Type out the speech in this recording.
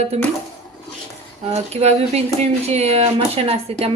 तुम्ही किंवा व्हिपिंग क्रीमची मशीन असते त्या.